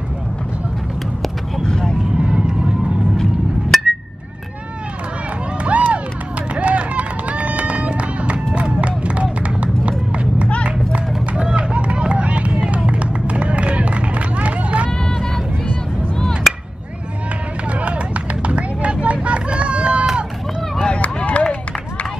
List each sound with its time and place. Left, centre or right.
1.6 s vehicle: centre
2.0 s vehicle: right
3.7 s a sound: centre
5.6 s crowd: right
6.5 s run: right
10.6 s music: right
11.4 s run: right
14.9 s vehicle: centre
16.5 s chop: centre
17.6 s a sound: right
19.2 s run: right
20.8 s run: left